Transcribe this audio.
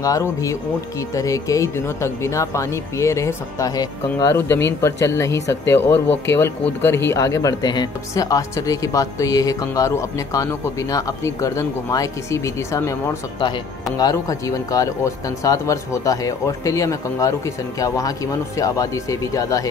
Kangaroo भी ऊंट की तरह कई दिनों तक बिना पानी पिए रह सकता है। कंगारू जमीन पर चल नहीं सकते और वो केवल कूदकर ही आगे बढ़ते हैं। सबसे आश्चर्य की बात तो ये है, कंगारू अपने कानों को बिना अपनी गर्दन घुमाए किसी भी दिशा में मोड़ सकता है। कंगारू का जीवन काल औसतन 7 वर्ष होता है। ऑस्ट्रेलिया में कंगारू की संख्या वहां की मनुष्य आबादी से भी ज़्यादा है।